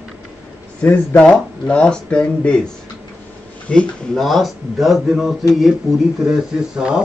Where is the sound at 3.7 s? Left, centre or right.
Centre.